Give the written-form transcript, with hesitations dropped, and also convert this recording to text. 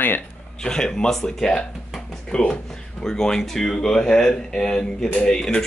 Giant muscly cat. It's cool. We're going to go ahead and get a